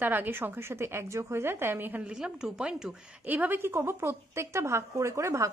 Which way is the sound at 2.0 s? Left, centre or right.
Centre.